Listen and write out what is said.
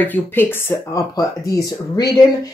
You picks up these reading.